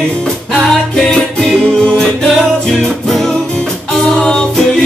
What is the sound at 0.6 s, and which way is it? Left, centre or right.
Music, centre.